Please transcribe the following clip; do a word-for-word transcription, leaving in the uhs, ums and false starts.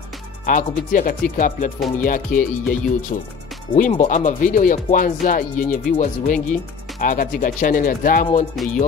kupitia katika platform yake ya YouTube. Wimbo ama video ya kwanza yenye viewers wengi katika channel ya Diamond ni.